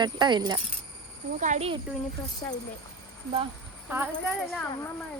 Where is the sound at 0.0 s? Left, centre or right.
Centre.